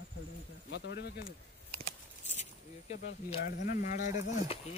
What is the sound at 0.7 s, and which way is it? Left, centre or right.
Speech, left.